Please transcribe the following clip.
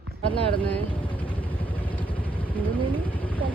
നടന്ന് നടന്ന്.